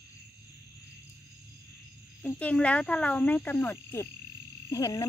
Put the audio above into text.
จริงๆแล้วถ้าเราไม่กำหนดจิต เห็น